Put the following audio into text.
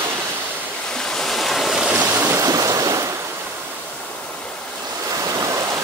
(no speech)